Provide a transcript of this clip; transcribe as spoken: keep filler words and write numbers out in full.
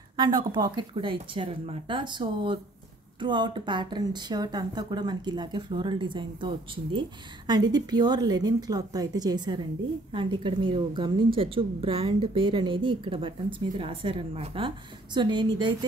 And ఒక pocket కూడా ఇచ్చారనమాట. So through out pattern shirt అంతా కూడా మనకి ఇలాగే ఫ్లోరల్ డిజైన్తో వచ్చింది. అండ్ ఇది ప్యూర్ లెనిన్ క్లాత్తో అయితే చేశారండి. అండ్ ఇక్కడ మీరు గమనించవచ్చు, బ్రాండ్ పేరు అనేది ఇక్కడ బటన్స్ మీద రాశారనమాట. సో నేను ఇదైతే.